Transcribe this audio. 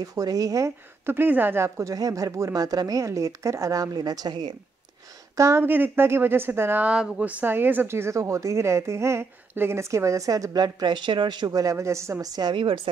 हो रही है, तो प्लीज़ आज आपको जो है भरपूर मात्रा में लेट कर आराम लेना चाहिए। काम की अधिकता की वजह से तनाव, गुस्सा, ये सब चीज़ें तो होती ही रहती हैं, लेकिन इसकी वजह से आज ब्लड प्रेशर और शुगर लेवल जैसी समस्याएं भी बढ़ सकती।